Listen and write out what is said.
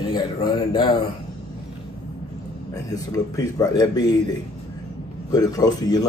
And they got it running down. And it's a little piece about that big. They put it close to your